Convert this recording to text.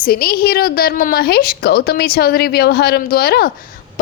Cine hero ధర్మ మహేష్ గౌతమి చౌదరి వ్యవహారం ద్వారా.